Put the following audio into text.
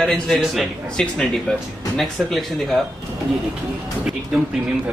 Range रहेगा? 695। 695। Next sir collection दिखाया आप। ये देखिए, एकदम प्रीमियम।